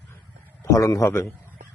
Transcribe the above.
ফলন হবে।